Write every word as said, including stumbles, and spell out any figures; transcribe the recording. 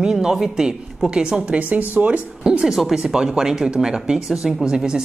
Mi nove T, porque são três sensores, um sensor principal de quarenta e oito megapixels, inclusive esse